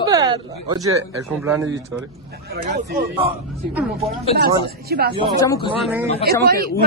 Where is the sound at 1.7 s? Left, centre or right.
Right.